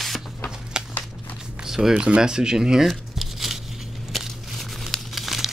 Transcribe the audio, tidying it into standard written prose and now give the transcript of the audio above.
So there's a message in here.